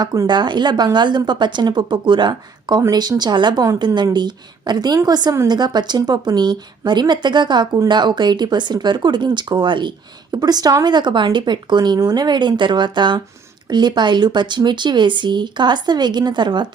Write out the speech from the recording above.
కాకుండా ఇలా బంగాళదుంప పచ్చనిపప్పు కూర కాంబినేషన్ చాలా బాగుంటుందండి. మరి దీనికోసం ముందుగా పచ్చనిపప్పుని మరీ మెత్తగా కాకుండా ఒక 80% వరకు ఉడికించుకోవాలి. ఇప్పుడు స్టవ్ మీద ఒక బాండి పెట్టుకొని నూనె వేడైన తర్వాత ఉల్లిపాయలు, పచ్చిమిర్చి వేసి కాస్త వేగిన తర్వాత.